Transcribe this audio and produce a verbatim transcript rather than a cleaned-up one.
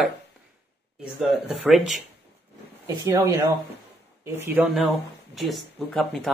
Is the, the fridge. If you know, you know. If you don't know, just look up Metallica.